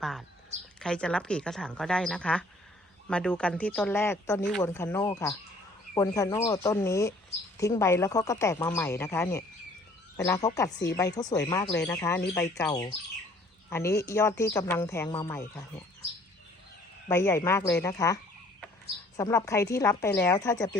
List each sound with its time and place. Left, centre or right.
0.0 s a sound: centre
0.8 s speech: centre
17.1 s speech: centre